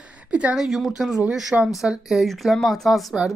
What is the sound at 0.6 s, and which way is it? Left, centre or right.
Speech, centre.